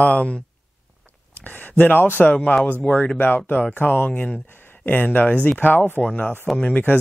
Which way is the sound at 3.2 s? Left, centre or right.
Left.